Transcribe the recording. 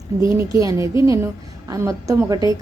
దీనికి అనేది నేను మొత్తం ఒకటే.